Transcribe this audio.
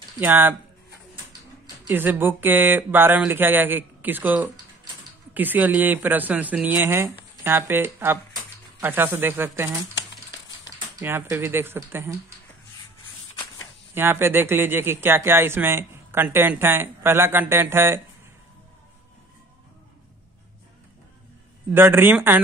यहाँ इस बुक के बारे में लिखा गया कि किसके लिए प्रशंसनीय है। यहाँ पे आप अच्छा से देख सकते हैं, यहाँ पे भी देख सकते हैं। यहाँ पे देख लीजिए कि क्या क्या इसमें कंटेंट है। पहला कंटेंट है the dream and.